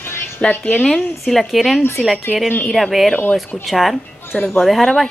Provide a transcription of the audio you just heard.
La tienen, si la quieren ir a ver o escuchar, se los voy a dejar abajo.